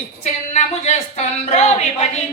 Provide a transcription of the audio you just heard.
చిన్నము చేస్తుండ్రు.